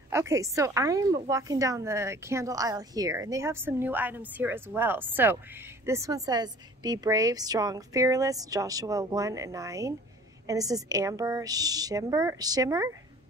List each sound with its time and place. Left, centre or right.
0.1 s a woman's voice: centre